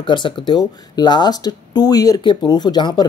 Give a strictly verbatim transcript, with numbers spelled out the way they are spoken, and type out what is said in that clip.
कर सकते हो। Last two year के प्रूफ जहां पर।